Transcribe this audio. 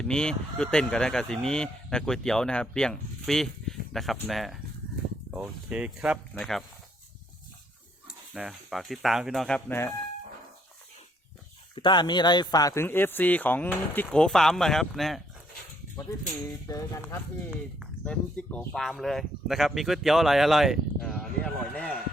มีอยู่เต้นก็ได้ก็สิมีนะก๋วยเตี๋ยวนะครับเลี้ยงฟรีนะครับนะฮะ โอเคครับนะครับ นะฝากติดตามพี่น้องครับนะฮะ พี่ต้ามีอะไรฝากถึง FC ของจิโกฟาร์มไหมครับนะฮะ วันที่4เจอกันครับที่เต็นท์จิโกฟาร์มเลย นะครับมีก๋วยเตี๋ยวอร่อยอร่อย อันนี้อร่อยแน่